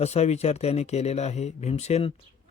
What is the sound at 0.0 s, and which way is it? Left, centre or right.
Speech, left.